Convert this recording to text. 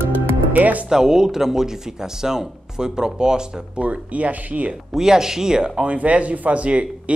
Esta outra modificação foi proposta por Yashia. O Yashia, ao invés de fazer